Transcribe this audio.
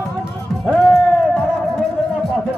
હે મારા કુંવરના પાસે.